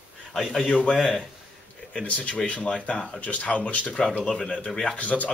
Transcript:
Are you aware in a situation like that of just how much the crowd are loving it? The react, because